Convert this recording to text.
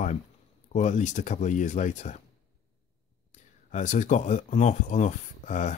Or at least a couple of years later. So it's got an off.